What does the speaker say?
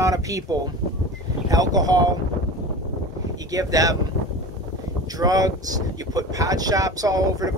Of people alcohol, you give them drugs, you put pot shops all over the